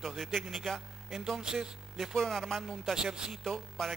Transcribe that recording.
De técnica, entonces le fueron armando un tallercito para